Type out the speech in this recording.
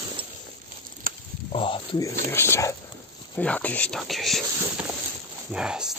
O, tu jest jeszcze jakieś takie. Jest.